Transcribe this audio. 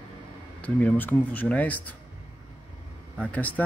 Entonces miremos cómo funciona esto. Acá está.